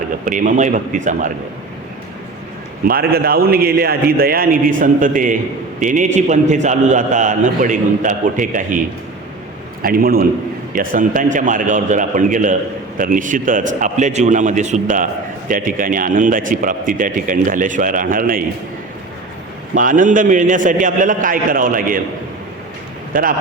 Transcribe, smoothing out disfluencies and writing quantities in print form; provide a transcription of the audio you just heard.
प्रेममय भक्तीचा मार्ग. मार्ग दावून गेले आधी दयानिधी संत ते, तेनेची पंथे चालू जाता न पडे गुंता कोठे काही. आणि म्हणून या संतांच्या मार्गावर जर आपण गेलं तर निश्चितच आपल्या जीवनामध्ये सुद्धा त्या ठिकाणी आनंदाची प्राप्ती त्या ठिकाणी झाल्याशिवाय राहणार नाही. मग आनंद मिळण्यासाठी आपल्याला काय करावं लागेल? तर.